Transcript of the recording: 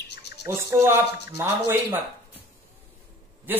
उसको आप मानो ही मत। जिस